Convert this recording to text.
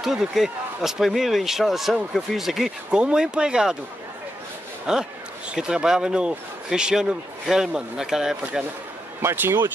Tudo que as primeiras instalações que eu fiz aqui como empregado, que trabalhava no Cristiano Hellmann naquela época, né? Martin Ud.